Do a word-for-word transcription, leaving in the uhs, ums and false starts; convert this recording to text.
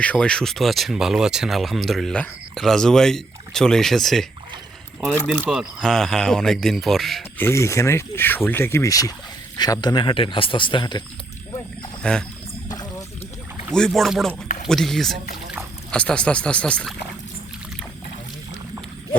সবাই সুস্থ আছেন, ভালো আছেন, আলহামদুলিল্লাহ। রাজু ভাই চলে এসেছে অনেকদিন পর। হ্যাঁ হ্যাঁ, অনেক দিন পর। এই এখানে শোলটা কি বেশি, সাবধানে হাঁটেন, আস্তে আস্তে হাঁটেন। হ্যাঁ, ওই বড় বড় ওদিকে গেছে, আস্তে আস্তে আস্তে আস্তে আস্তে।